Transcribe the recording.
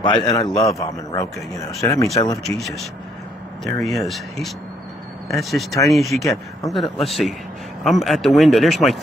And I love Almond Roca, you know, so that means I love Jesus. There he is. That's as tiny as you get. I'm gonna, let's see. I'm at the window. There's my